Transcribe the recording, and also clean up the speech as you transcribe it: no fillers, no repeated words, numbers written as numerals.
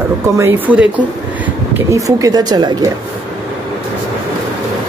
रुको मैं ईफू देखूं कि ईफू किधर चला गया।